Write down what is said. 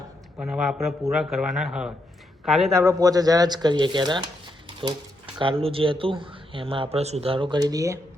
પણ હવે આપણે પૂરા કરવાના. કાલે તો આપણે 5000 જ કરીએ કહેતા, તો કાલનું જે હતું એમાં આપણે સુધારો કરી દઈએ.